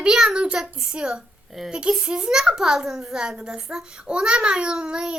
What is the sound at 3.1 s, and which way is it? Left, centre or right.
A child's voice, centre.